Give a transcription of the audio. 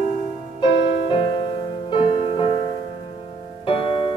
(no speech)